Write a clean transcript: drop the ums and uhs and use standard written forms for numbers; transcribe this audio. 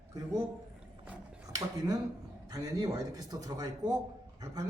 그리고 앞바퀴는 당연히 wide caster 들어가 있고 발판은.